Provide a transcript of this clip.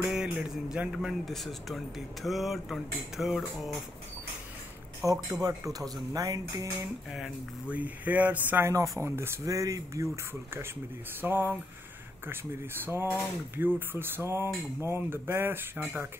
Today, ladies and gentlemen, this is 23rd of October 2019, and we here sign off on this very beautiful Kashmiri song, beautiful song, Mom the Best, Shanta.